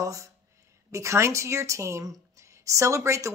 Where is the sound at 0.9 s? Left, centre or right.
Right.